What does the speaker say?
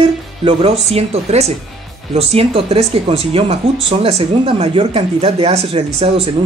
Logró 113. Los 103 que consiguió Mahut son la segunda mayor cantidad de ases realizados en un